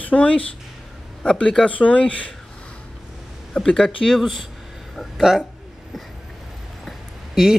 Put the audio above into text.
Aplicações, aplicativos, tá? E